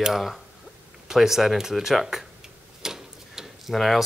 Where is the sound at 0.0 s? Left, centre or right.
Centre.